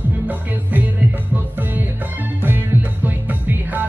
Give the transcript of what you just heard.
मोके शेर है को शेर, पढ़ ले तो इतिहास।